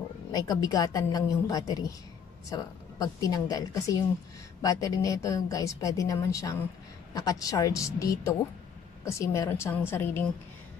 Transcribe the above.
May kabigatan lang yung battery sa pag tinanggal. Kasi yung battery nito, guys, pwede naman siyang naka-charge dito. Kasi meron siyang sariling